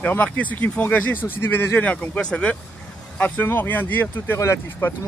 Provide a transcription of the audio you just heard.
Et remarquez, ceux qui me font engager, c'est aussi des Vénézuéliens, comme quoi ça veut absolument rien dire, tout est relatif. Pas tout le monde.